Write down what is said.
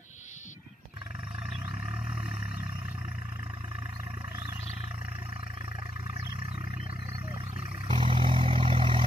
(no speech)